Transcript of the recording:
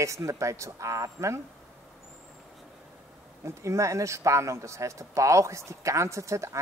Dabei zu atmen und immer eine Spannung, das heißt, der Bauch ist die ganze Zeit.